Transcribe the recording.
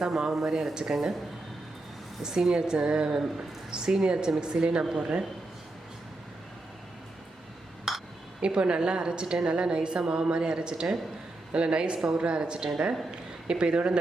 மாவு மாதிரி அரைச்சிக்கோங்க. சீனி அரைச்ச மிக்சிலே நான் போடுறேன். இப்போ நல்லா அரைச்சிட்டேன். நல்லா நைஸாக மாவு மாதிரி அரைச்சிட்டேன். நல்லா நைஸ் பவுடராக அரைச்சிட்டேன் இதை. இப்போ இதோட இந்த